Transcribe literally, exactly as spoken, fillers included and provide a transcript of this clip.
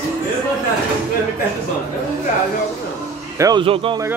Eu não já me perturbando. Eu não jogo não. É o jogão legal.